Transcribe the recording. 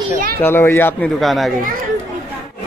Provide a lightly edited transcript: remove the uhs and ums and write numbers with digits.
चलो भैया अपनी दुकान आ गई।